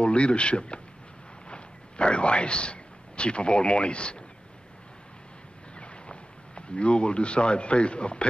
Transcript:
Leadership. Very wise, Chief of all Monies. You will decide fate of